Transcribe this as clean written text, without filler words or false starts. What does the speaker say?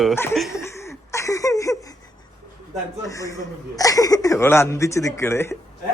ഓള് അന്തിച്ച് നിക്കണേ.